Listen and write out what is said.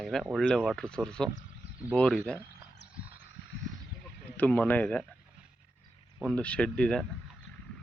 ಒಳ್ಳೆ water source, bore ಇದೆ ಮತ್ತು ಮನೆ ಇದೆ, ಒಂದು ಶೆಡ್ ಇದೆ.